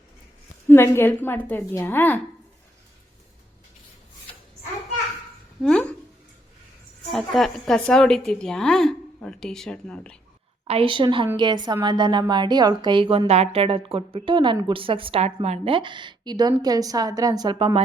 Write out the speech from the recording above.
ನನಗೆ ಹೆಲ್ಪ್ ಮಾಡ್ತಾಯಿದ್ಯಾ? ಹ್ಞೂ ಅಕ್ಕ, ಕಸ ಹೊಡಿತಿದ್ಯಾ? ಅವಳು ಟೀ ಶರ್ಟ್ ನೋಡ್ರಿ. ಐಶುನ್ ಹಾಗೆ ಸಮಾಧಾನ ಮಾಡಿ ಅವಳ ಕೈಗೊಂದು ಆಟ ಆಡೋದು ಕೊಟ್ಬಿಟ್ಟು ನಾನು ಗುಡ್ಸೋಕ್ಕೆ ಸ್ಟಾರ್ಟ್ ಮಾಡಿದೆ. ಇದೊಂದು ಕೆಲಸ ಆದರೆ ಒಂದು ಸ್ವಲ್ಪ.